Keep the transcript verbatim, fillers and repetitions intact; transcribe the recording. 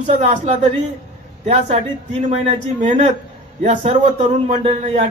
दिवसाचा असला तरी त्यासाठी तीन महिन्याची मेहनत या सर्व तरुण मंडळींना या.